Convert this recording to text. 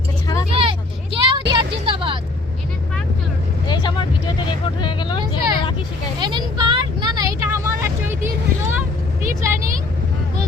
কেউ ডিয়ার জিন্দাবাদ। এই যে আমার ভিডিওতে রেকর্ড হয়ে গেল যে রাখি শিখাই। এনএন পার্ক না না, এটা আমার আর চৈতির হলো প্রি প্ল্যানিং।